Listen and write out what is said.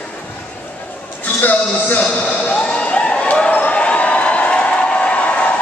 2007.